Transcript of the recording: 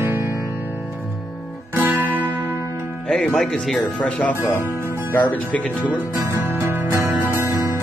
Hey, Mike is here, fresh off a garbage picking tour.